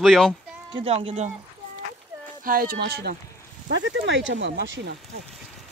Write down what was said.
Leo. Get down, get down. Hai aici, mașina. Bagă-te mai aici, mă, mașina. Hai.